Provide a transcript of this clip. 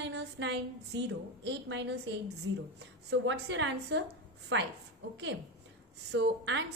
Minus 9, 0, 8 minus 8, 0. So what's your answer? 5. Okay. So answer.